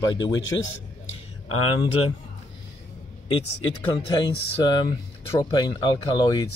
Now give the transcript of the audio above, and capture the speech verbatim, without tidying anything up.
By the witches, and uh, it's it contains um, tropane alkaloids.